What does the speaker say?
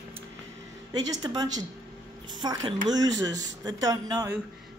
They're just a bunch of fucking losers that don't know.